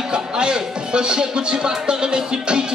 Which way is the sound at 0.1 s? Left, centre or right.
Right.